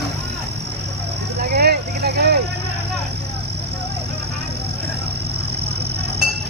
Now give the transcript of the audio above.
Dikit lagi, dikit lagi.